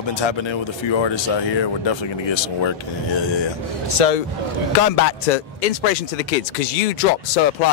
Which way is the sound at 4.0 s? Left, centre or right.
Left.